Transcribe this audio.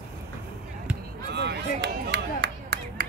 Nice, well done.